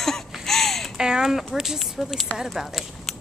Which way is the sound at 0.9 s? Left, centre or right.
Centre.